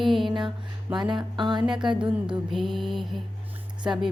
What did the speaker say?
मन आनकदुन्दुभेः.